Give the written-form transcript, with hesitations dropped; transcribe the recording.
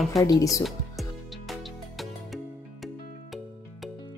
Cornflour দি দিছোঁ।